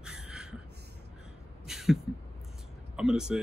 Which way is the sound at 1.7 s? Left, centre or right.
Centre.